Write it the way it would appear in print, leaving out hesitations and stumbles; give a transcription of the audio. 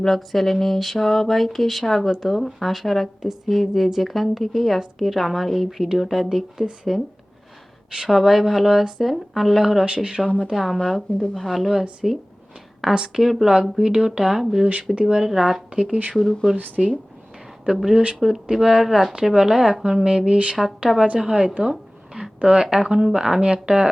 Blog চ্যানেলে সবাইকে স্বাগতম। আশা রাখতেছি যে যেখান থেকেই আজকের আমার এই ভিডিওটা দেখতেছেন সবাই ভালো আছেন। আল্লাহর অশেষ রহমতে আমরাও কিন্তু ভালো আছি। আজকের ব্লগ ভিডিওটা বৃহস্পতিবার রাত থেকে শুরু করছি। তো বৃহস্পতিবার রাত্রেবেলা এখন মেবি 7টা বাজে হয়তো। তো এখন আমি একটা